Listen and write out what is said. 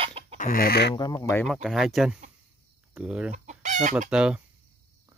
Anh này đen quá, mắc bẫy mất cả hai chân, cửa rất là tơ.